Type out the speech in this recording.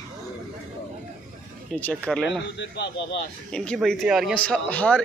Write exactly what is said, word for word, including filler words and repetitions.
ये चेक कर लेना इनकी भाई तैयारियाँ हर।